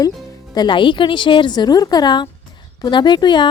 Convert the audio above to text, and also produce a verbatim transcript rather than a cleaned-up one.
तर लाईक आणि शेअर जरूर करा. पुन्हा भेटूया.